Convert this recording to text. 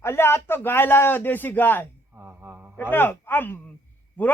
અલ્યા, આજ તો ગાય લાવ્યો, દેશી ગાય. હા હા. એટલે આમ.